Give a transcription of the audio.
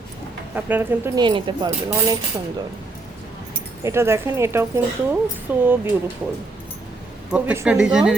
আপনারা কিন্তু নিয়ে নিতে পারবেন, অনেক সুন্দর। এটা দেখেন, এটাও কিন্তু সো বিউটিফুল। প্রত্যেকটা ডিজাইনের।